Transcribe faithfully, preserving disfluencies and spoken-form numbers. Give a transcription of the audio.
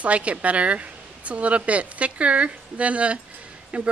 Like it better. It's a little bit thicker than the